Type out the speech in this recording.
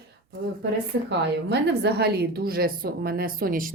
Пересихає. У мене взагалі дуже у мене сонячна.